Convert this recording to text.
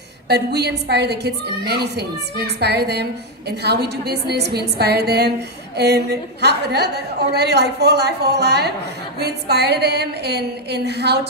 But we inspire the kids in many things. We inspire them in how we do business. We inspire them in how, already like 4 Life, 4 Life. We inspire them in how